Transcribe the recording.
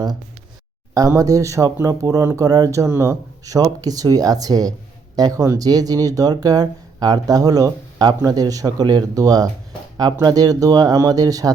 আমাদের স্বপ্ন পূরণ করার জন্য সব কিছুই আছে। এখন যে জিনিস দরকার আর তা হলো আপনাদের সকলের দোয়া। আপনাদের দোয়া আমাদের সাথে।